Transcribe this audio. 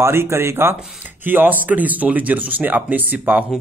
करेगा। He asked his soldiers, उसने अपने सिपाहों।